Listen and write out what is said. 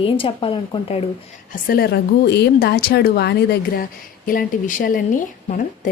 ఏం చెప్పాలనుకుంటాడు, అసలు రఘు ఏం దాచాడు వాణి దగ్గర, ఇలాంటి విషయాలన్నీ మనం.